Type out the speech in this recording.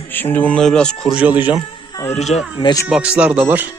Şimdi bunları biraz kurcalayacağım. Ayrıca matchbox'lar da var.